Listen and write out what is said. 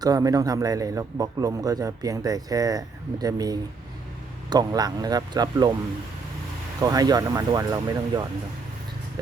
ก็ไม่ต้องทำอะไรเลยแล้วบล็อกลมก็จะเพียงแต่แค่มันจะมี กล่องหลังนะครับ รับลม เขาให้หยอดน้ำมันทุกวันเราไม่ต้องหยอดนะครับ